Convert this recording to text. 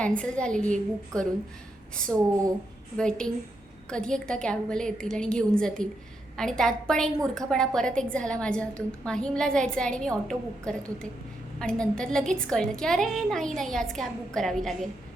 Cancel झालेली आहे book करून. सो वेटिंग, कधी एकदा कॅबवाले येतील आणि घेऊन जातील. आणि त्यात पण एक मूर्खपणा परत एक झाला माझ्या हातून. माहीमला जायचं आहे आणि मी ऑटो बुक करत होते आणि नंतर लगेच कळलं की अरे नाही नाही, आज कॅब बुक करावी लागेल.